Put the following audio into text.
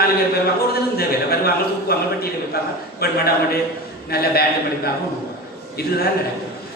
4 பேர் வருவாங்க, ஒரு தினம் தேவையில்லை, வருவாங்க, தூக்குவாங்க, பெட்டியில் வைப்பாங்க, பெண் அவங்களுடைய நல்ல பேண்டு படிப்பாங்க, இதுதான் நடக்கும்.